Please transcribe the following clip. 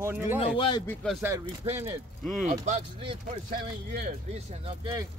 You know why? Because I repented. I backslid for 7 years. Listen, okay?